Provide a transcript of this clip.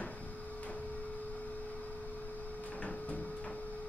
(no speech)